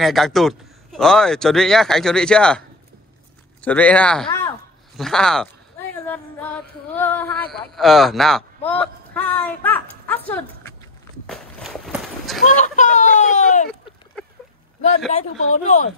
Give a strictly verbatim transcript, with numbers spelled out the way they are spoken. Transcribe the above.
Ngày càng tụt. Rồi, chuẩn bị nhá, Khánh chuẩn bị chưa? Chuẩn bị nào. Nào. Nào. Đây là lần uh, thứ hai của anh. Ờ, nào. Một, hai, ba, action. Gần cái thứ bốn rồi.